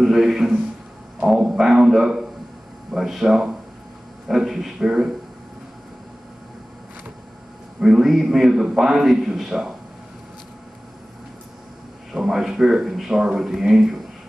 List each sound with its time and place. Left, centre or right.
0.0 s a man's voice: centre
7.8 s a man's voice: centre
12.1 s a man's voice: centre